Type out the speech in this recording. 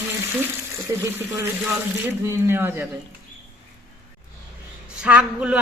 নিয়েছি, এতে বেশি করে জল দিয়ে ধুয়ে নেওয়া যাবে। শাকগুলো।